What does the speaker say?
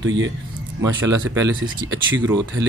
तो ये माशाल्लाह से पहले से इसकी अच्छी ग्रोथ है।